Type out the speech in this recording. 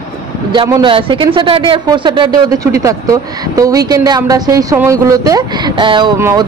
যেমন second Saturday আর fourth Saturday ওদের ছুটি থাকতো, তো উইকেন্ডে আমরা সেই সময়গুলোতে।